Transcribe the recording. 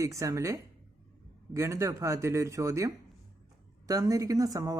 എക്സാമിലെ ഗണിത വിഭാഗത്തിലെ ഒരു ചോദ്യം. തന്നിരിക്കുന്ന.